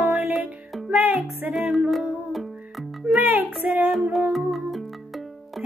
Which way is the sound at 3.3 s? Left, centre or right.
Right.